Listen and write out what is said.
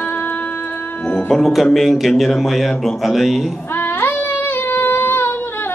Mɔgɔbalu ka min kɛ ɲɛnamaya dɔ Ala ye.